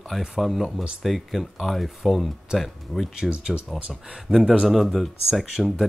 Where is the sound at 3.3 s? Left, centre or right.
Right.